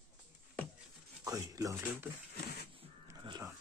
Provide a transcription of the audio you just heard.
खै ल ल्याउ त। ल।